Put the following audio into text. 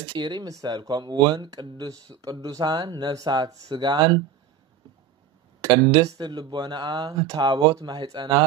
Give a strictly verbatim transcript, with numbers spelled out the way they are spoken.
ምስጢር ይምሰል። ከምኡውን ቅዱሳን ነፍሳት ስጋን ቅድስት ልቦናኣ ታቦት ማህፀና።